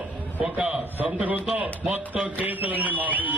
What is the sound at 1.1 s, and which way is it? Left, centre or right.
A man's voice, right.